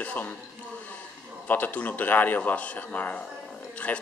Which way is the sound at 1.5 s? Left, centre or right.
Left.